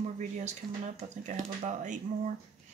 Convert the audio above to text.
More videos coming up. I think I have about 8 more.